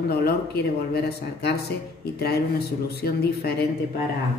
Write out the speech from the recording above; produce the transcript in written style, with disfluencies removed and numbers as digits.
Dolor quiere volver a acercarse y traer una solución diferente para ambos.